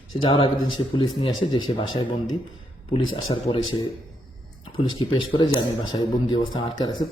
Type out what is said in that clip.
সে যাওয়ার আগের দিন সে পুলিশ নিয়ে আসে যে সে বাসায় বন্দি। পুলিশ আসার পরে সে পুলিশকে পেশ করে যে আমি বাসায় বন্দি অবস্থায় আটকে রাখছি।